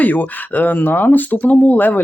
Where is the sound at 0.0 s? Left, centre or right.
Left.